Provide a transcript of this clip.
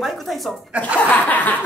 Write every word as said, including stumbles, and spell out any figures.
マイク・タイソン。